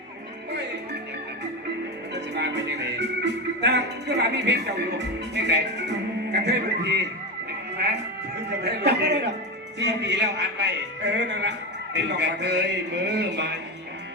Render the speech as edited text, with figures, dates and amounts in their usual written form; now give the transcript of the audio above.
โอ้ย มันจะสิว่าเป็นยังไง แต่คือว่ามีเพลงเจ้าอยู่ เพลงไหน กระเทยรุ่นพี่ ฮะ กระเทยรุ่นพี่ จำไม่ได้หรอก 4 ปีแล้วอัดไป เออ นั่นละ เป็นกระเทยมือใหม่